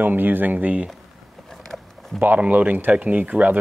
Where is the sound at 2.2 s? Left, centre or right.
Right.